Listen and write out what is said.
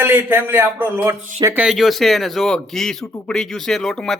Family, આપણો લોટ શેકાઈ ગયો છે અને જો ઘી છૂટું પડી ગયું છે લોટમાં.